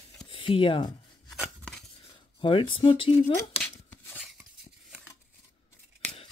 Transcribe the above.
4 Holzmotive.